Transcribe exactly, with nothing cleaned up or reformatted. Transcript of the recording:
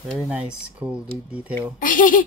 Very nice, cool detail.